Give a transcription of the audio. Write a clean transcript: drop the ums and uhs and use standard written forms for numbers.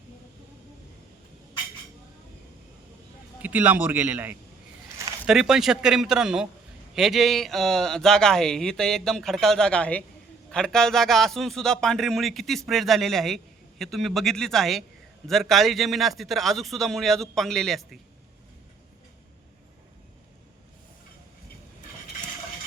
किती लांबवर गेलेलं आहे. तरी पण शेतकरी मित्रांनो, हे जे जागा आहे ही तर एकदम खडकाळ जागा आहे. खडकाळ जागा असून सुद्धा पांढरी मुळी किती स्प्रेड झालेली आहे हे तुम्ही बघितलीच आहे. जर काळी जमीन असती तर अजून सुद्धा मुळी अजून पांगलेली असती.